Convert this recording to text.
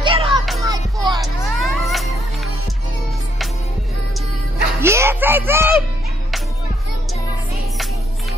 Get off of my porch! Yeah, TT!